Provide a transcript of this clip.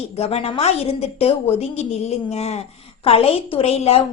கவனமா இருந்துட்டு ஒதுங்கி நில்லுங்க. கலைத்துறையில.